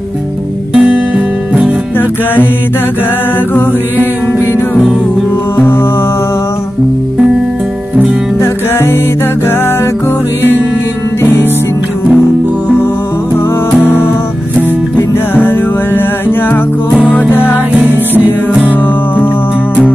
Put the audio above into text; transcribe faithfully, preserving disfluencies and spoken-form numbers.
Na kay tagal ko rin binuo, na kay tagal ko rin hindi sinuko. Binaliwala niya ako dahil sa'yo.